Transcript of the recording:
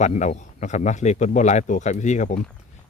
ฝันเอานะครับเนาะเลขเพิ่นบ่หลายตัวครับพี่ครับผม